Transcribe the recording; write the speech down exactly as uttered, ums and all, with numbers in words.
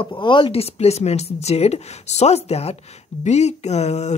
Of all displacements Z such that B uh,